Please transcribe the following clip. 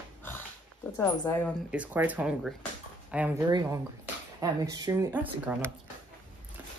Daughter of Zion is quite hungry. I am very hungry. I am extremely... That's groundnut.